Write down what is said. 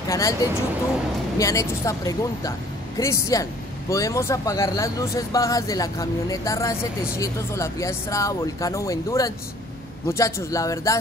Canal de YouTube me han hecho esta pregunta: Cristian, ¿podemos apagar las luces bajas de la camioneta RAM 700 o la Fiat Strada Volcano o Endurance? Muchachos, la verdad